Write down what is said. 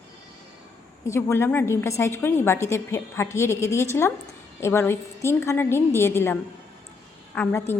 এই যে বললাম না ডিমটা সাইজ করিনি, বাটিতে ফাটিয়ে রেখে দিয়েছিলাম। এবার ওই 3খানা ডিম দিয়ে দিলাম। আমরা তিন।